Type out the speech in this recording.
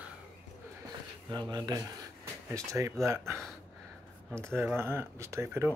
Now I'm going to do is tape that onto there like that, just tape it up.